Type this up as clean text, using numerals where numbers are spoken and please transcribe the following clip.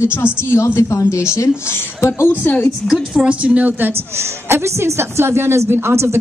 The trustee of the foundation, but also it's good for us to know that ever since that Flaviana has been out of the